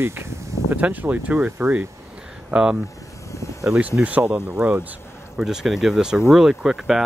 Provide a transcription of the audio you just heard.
Week, potentially 2 or 3, at least new salt on the roads. We're just going to give this a really quick bath.